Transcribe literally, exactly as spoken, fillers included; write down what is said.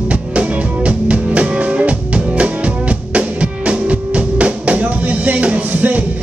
The only thing that's fake.